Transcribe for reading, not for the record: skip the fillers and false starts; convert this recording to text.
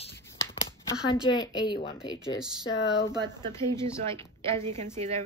181 pages. So, but the pages, like, as you can see, they're